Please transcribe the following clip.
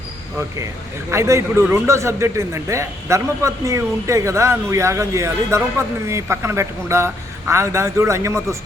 Okay, అయితే ఇప్పుడు రెండో సబ్జెక్ట్ ఏంటంటే, ధర్మపత్ని ఉంటే కదా నువ్వు యాగం చేయాలి. ధర్మపత్నిని పక్కన పెట్టకుండా దానితోడు అన్యమత.